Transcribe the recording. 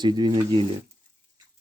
Ці 2 неділі.